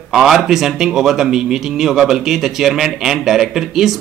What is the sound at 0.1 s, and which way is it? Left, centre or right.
Speech, centre.